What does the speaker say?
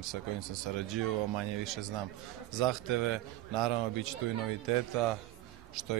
Sa kojim sam sarađivao, manje više znam zahteve, naravno bit će tu i noviteta, što je